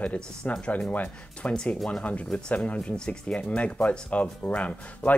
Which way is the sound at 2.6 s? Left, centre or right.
Left.